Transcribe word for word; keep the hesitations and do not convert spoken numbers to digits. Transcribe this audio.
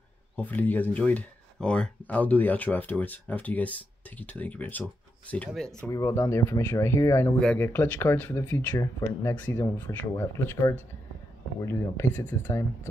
Hopefully you guys enjoyed, or I'll do the outro afterwards, after you guys take you to the incubator. So stay tuned. So we wrote down the information right here. I know we gotta get clutch cards for the future. For next season, we for sure will have clutch cards. We're using paste it this time. So.